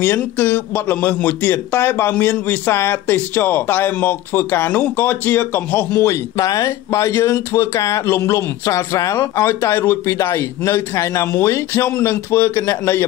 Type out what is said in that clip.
មានគឺបទល្មើសមួយទៀត តែបើមានវីសាទេសចរតែមកធ្វើការនោះក៏ជាកំហុសមួយដែរ។ បើយើងធ្វើការលំលំស្រាលស្រាលឲ្យតែរួចពីដៃ នៅថ្ងៃណាមួយខ្ញុំនឹងធ្វើគណនេយ្យ។